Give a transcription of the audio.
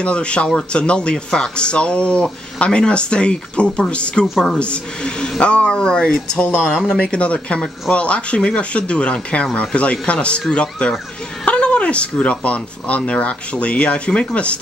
Another shower to null the effects. So, I made a mistake, poopers scoopers. Alright, hold on. I'm gonna make another chemical. Well, actually, maybe I should do it on camera, because I kind of screwed up there. I don't know what I screwed up on there, actually. Yeah, if you make a mistake.